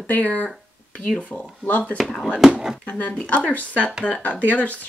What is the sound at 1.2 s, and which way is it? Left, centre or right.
Speech, left.